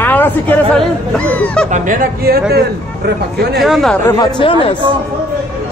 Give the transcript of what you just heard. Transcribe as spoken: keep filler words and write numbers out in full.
Ahora sí quiere salir. También aquí este, el refacciones. ¿Qué onda? Refacciones.